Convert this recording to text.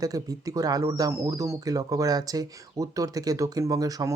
ভিত্তি করে আলুর দাম ঊর্ধ্বমুখী লক্ষ্য করা যাচ্ছে। উত্তর থেকে দক্ষিণবঙ্গের সমস্ত।